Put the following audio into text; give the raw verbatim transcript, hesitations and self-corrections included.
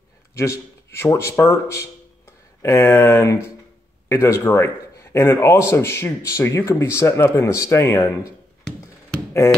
just short spurts, and it does great. And it also shoots, so you can be setting up in the stand and